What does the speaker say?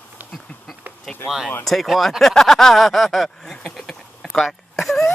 Take one. Take one. Quack.